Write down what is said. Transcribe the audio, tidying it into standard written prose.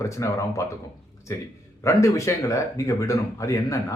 பிரச்சனை வராமல் பார்த்துக்கும். சரி, ரெண்டு விஷயங்களை நீங்கள் விடணும். அது என்னன்னா,